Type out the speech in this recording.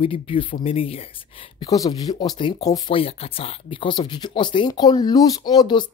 Already built for many years. Because of Juju Austin, come for Yakata. Because of Juju Austin, come lose all those.